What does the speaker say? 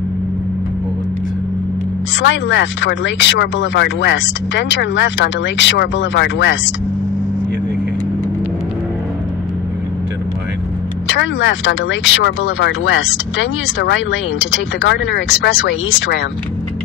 बहुत। Slide left toward Lakeshore Boulevard West, then turn left onto Lakeshore Boulevard West. ये देखें, wind turbine. Turn left onto Lakeshore Boulevard West, then use the right lane to take the Gardiner Expressway East ramp.